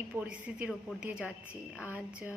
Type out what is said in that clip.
পরিস্থিতির ওপর দিয়ে যাচ্ছি। আজ।